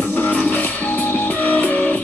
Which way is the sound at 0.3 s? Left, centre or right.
Left.